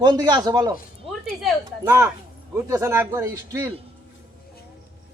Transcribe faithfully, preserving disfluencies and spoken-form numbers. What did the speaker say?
কোন দিকে আছে বলো? ঘুরতেছে উস্তাদ। না, ঘুরতেছে না, একবারে স্টিল।